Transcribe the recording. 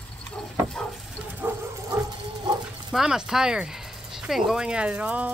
Mama's tired. She's been going at it all